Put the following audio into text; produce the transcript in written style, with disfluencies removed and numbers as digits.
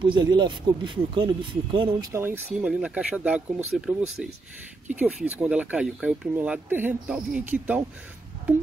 Depois ali ela ficou bifurcando, bifurcando, onde está lá em cima, ali na caixa d'água que eu mostrei para vocês. O que que eu fiz quando ela caiu? Caiu pro meu lado do terreno, tal, vim aqui e tal, pum.